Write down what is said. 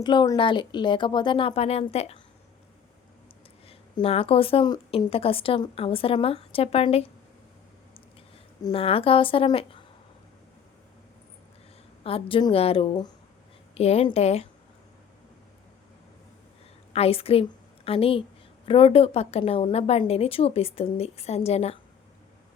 ఇంట్లో ఉండాలి, లేకపోతే నా పని అంతే. నా కోసం ఇంత కష్టం అవసరమా చెప్పండి? నాకు అవసరమే. అర్జున్ గారు ఏంటే? ఐస్ క్రీమ్ అని రోడ్డు పక్కన ఉన్న బండిని చూపిస్తుంది సంజన.